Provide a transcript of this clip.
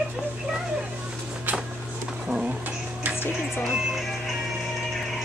Oh. It's taking so long.